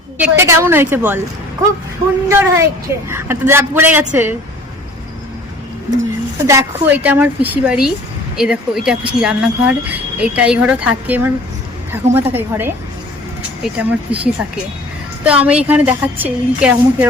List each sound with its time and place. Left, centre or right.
0.2 s a woman's voice: centre
2.3 s a woman's voice: centre
6.4 s a woman's voice: centre
15.2 s speech: centre